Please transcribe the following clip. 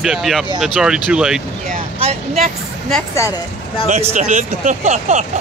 Yep, yeah. It's already too late. Yeah. Next edit. Next edit.